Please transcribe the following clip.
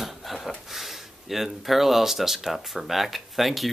In Parallels Desktop for Mac. Thank you.